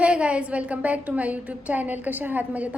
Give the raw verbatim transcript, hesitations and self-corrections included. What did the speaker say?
Hey guys, welcome back to my YouTube channel. कशा आहात? मजेत?